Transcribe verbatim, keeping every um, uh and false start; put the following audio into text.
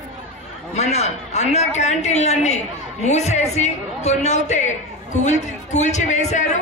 మన అన్న క్యాంటీన్లన్నీ మూసేసి కొన్నవుతే కూల్ కూల్చివేశారు.